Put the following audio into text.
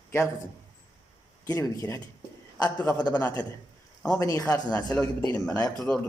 Gel kızım. Gel bir kere hadi. At bir kafada bana at hadi. Ama beni yıkarsın sen. Selo gibi değilim ben. Ayakta zor.